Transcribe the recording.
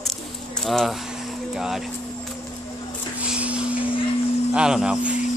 God. I don't know.